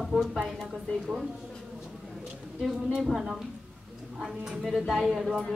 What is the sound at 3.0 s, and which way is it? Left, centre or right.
A woman's voice, centre.